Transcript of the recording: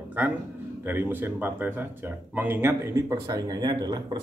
Kan dari mesin partai saja. Mengingat ini persaingannya adalah.